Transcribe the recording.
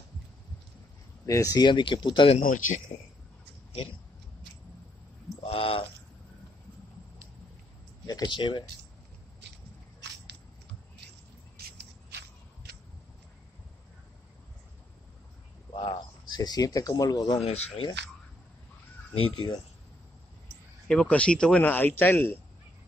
Le decían de que puta de noche. Miren. Wow. Mira qué chévere. Wow. Se siente como algodón eso, mira. Nítido. El bocacito, bueno, ahí está el.